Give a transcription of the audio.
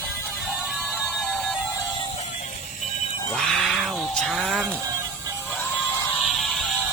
ว้าว ช้าง